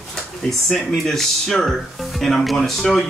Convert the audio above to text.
They sent me this shirt and I'm going to show you.